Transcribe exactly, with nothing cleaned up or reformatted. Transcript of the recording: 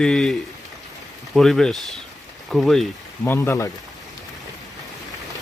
পরিবেশ খুবই মন্দা লাগে।